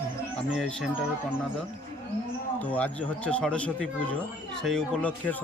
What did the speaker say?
আমি এই সেন্টারের কর্ণধার। তো আজ হচ্ছে সরস্বতী পুজো, সেই উপলক্ষে।